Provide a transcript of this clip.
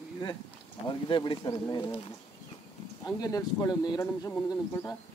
ಇದೆ. ಅವ್ರಿಗಿದೆ ಬಿಡಿ ಸರ್, ಎಲ್ಲ ಇದೆ ಅವ್ರಿಗೆ. ಹಂಗೆ ನಿಲ್ಸ್ಕೊಳ್ಳಿ, ಒಂದು 2 ನಿಮಿಷ 3 ನಿಮಿಷ ನಿಲ್ಸ್ಕೊಂಡ್ರೆ.